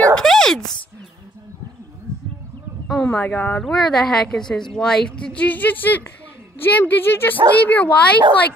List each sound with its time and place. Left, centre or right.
0.1 s a sound: centre
3.0 s speech: left
6.8 s a woman's voice: left
7.5 s speech: left